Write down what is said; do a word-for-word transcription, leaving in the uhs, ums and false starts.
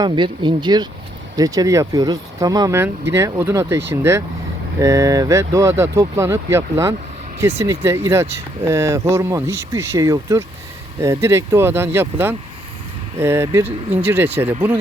Bir incir reçeli yapıyoruz. Tamamen yine odun ateşinde e, ve doğada toplanıp yapılan, kesinlikle ilaç, e, hormon hiçbir şey yoktur. E, direkt doğadan yapılan e, bir incir reçeli. Bunun